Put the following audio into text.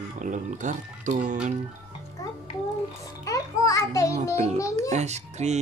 Balon kartun. Kartun. Kok ada ini? Mobil es krim.